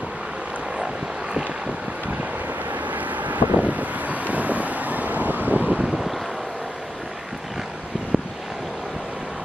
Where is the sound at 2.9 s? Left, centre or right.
Right.